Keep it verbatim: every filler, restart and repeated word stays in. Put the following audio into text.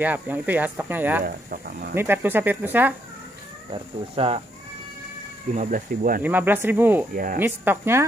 Siap, yang itu ya stoknya ya. Ya, stok aman. Ini Pertusa Pertusa. Pertusa lima belas ribuan. lima belas ribu. Ya. Ini stoknya.